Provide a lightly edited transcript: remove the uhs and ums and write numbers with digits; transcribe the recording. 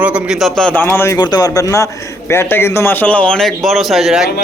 রকম কিন্তু আপনারা দামাদামি করতে পারবেন না। পেয়ারটা কিন্তু মাশাআল্লাহ অনেক বড় সাইজের।